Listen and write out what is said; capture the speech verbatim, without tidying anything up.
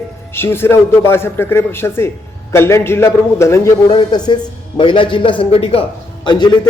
शिवसेना उद्धव बाळासाहेब ठाकरे पक्षाचे कल्याण जिल्हा प्रमुख धनंजय बोडारे तसेच महिला जिल्हा संघटिका अंजली.